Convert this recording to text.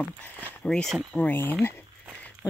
Recent rain.